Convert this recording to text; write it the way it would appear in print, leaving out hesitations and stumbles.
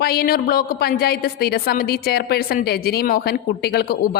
Payyanur block panchayat സ്ഥിരസമിതി chairperson Rajani Mohan കുട്ടികൾക്ക്.